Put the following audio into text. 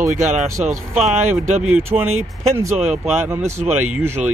We got ourselves 5W20 Pennzoil Platinum. This is what I usually